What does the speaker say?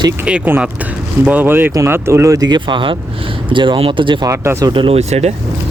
ঠিক এ কোনাত, বড় বড় এ কোনাত হলো ওইদিকে পাহাড়, যে রহমতের যে পাহাড়টা আছে ওটা হলো ওই সাইডে।